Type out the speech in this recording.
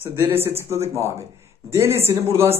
Mesela DLS tıkladık mı abi? DLS'nin buradan